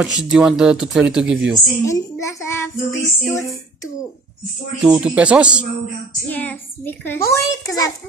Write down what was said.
Much do you want the Tooth Fairy to give you? And plus I have 2 2 pesos? Yes, because I have